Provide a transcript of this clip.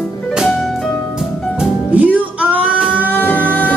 You are.